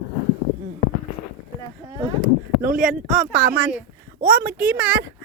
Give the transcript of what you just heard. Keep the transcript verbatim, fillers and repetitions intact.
อืม โรงเรียนอ้อมป่ามัน โอ้เมื่อกี้มา